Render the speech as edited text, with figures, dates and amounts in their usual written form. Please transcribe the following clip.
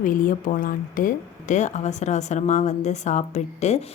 வெளியே போகலான்ட்டு அவசர அவசரமாக வந்து சாப்பிட்டு.